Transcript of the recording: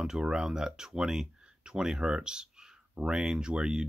To around that 20 hertz range where you